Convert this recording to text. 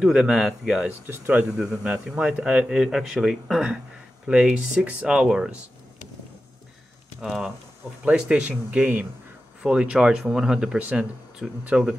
Do the math, guys. Just try to do the math. You might actually play 6 hours of PlayStation game fully charged from 100% to until the